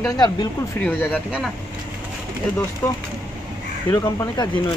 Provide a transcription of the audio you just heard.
करेंगे और बिल्कुल फ्री हो जाएगा, ठीक है ना। ये दोस्तों हीरो कंपनी का जेन्युइन।